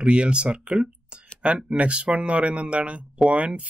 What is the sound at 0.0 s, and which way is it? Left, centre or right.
Speech, right.